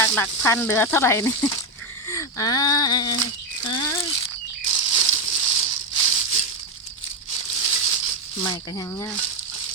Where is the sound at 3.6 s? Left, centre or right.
Centre.